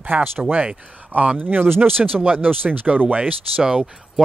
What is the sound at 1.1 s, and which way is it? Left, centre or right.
Speech, right.